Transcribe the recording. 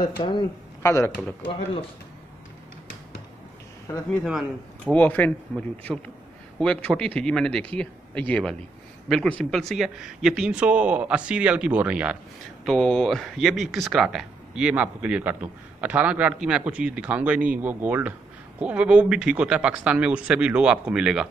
الثاني. هذا रकब रकब। 1.5، 380. वो फिन मौजूद शुफ्त, वो एक छोटी थी जी, मैंने देखी है, ये वाली बिल्कुल सिंपल सी है। ये 380 रियाल की बोल रहे हैं यार। तो ये भी 21 कराट है, ये मैं आपको क्लियर कर दूँ। 18 कराट की मैं आपको चीज़ दिखाऊंगा ही नहीं, वो गोल्ड वो भी ठीक होता है पाकिस्तान में, उससे भी लो आपको मिलेगा।